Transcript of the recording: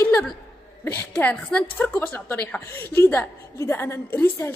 الا بالحكان، خصنا نتفركوا باش نعطوا ريحه. لذا أنا رسالتي.